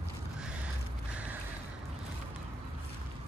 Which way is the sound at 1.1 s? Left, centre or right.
Centre.